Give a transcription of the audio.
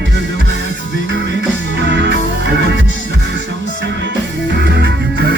Gördüm hayat benim elimde. O bakışla yaşam senin. Yukarı.